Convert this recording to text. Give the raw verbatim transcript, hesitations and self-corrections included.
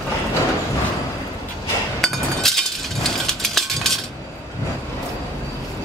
(no speech)